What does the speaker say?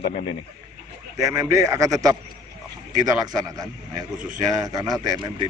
TMMD ini? TMMD akan tetap kita laksanakan, ya, khususnya karena TMMD.